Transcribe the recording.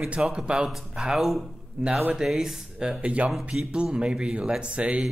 We talk about how nowadays young people, maybe let's say